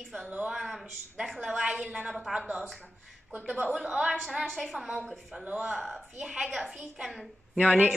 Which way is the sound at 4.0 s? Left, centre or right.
Centre.